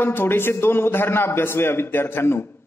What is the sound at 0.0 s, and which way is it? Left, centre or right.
A man's voice, left.